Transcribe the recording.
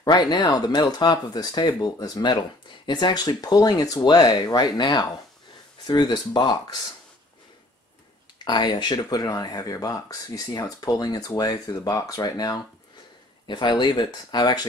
Right now, the metal top of this table is metal. It's actually pulling its way right now through this box. I should have put it on a heavier box. You see how it's pulling its way through the box right now? If I leave it, I've actually